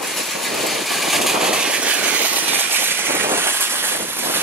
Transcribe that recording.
(no speech)